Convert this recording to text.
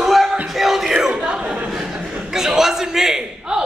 Whoever killed you! Because it wasn't me! Oh.